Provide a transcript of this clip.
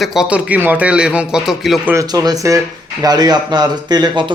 কত কি মডেল এবং কত কিলো করে চলেছে গাড়ি, আপনার তেলে কত।